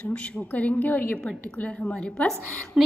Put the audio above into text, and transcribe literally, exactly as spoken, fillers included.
Show करेंगे और ये पर्टिकुलर हमारे पास।